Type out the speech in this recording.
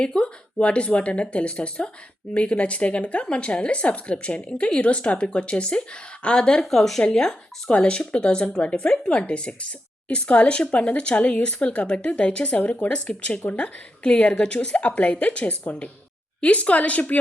మీకు what is what అనేది తెలుస్తుంది. సో మీకు నచ్చితే కనుక మన ఛానల్ని సబ్స్క్రైబ్ చేయండి. ఇంకా ఈరోజు టాపిక్ వచ్చేసి ఆధార్ కౌశల్య స్కాలర్షిప్ 2025-26. ఈ స్కాలర్షిప్ అన్నది చాలా యూస్ఫుల్ కాబట్టి దయచేసి ఎవరు కూడా స్కిప్ చేయకుండా క్లియర్గా చూసి అప్లై అయితే చేసుకోండి. ఈ స్కాలర్షిప్.